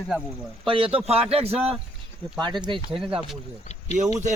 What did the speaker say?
લાવવું પડે. પણ એ તો ફાટક છે. એ ફાટક થઈને જ આપવું છે. એવું છે.